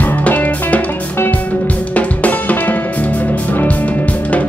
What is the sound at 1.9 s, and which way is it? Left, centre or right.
Music, left.